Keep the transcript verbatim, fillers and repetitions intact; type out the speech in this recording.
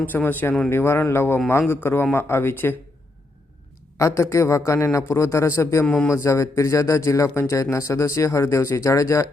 સમસ્યાનું નિવારણ લાવવા માંગ કરવામાં આવી છે. આ તકે વાંકાનેરના પૂર્વ ધારાસભ્ય મોહમ્મદ જાવેદ પીરઝાદા, જિલ્લા પંચાયતના સદસ્ય હરદેવસિંહ જાડેજા.